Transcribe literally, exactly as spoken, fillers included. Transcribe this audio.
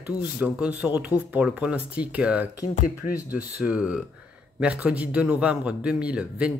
Tous, donc on se retrouve pour le pronostic Quinté Plus de ce mercredi deux novembre deux mille vingt.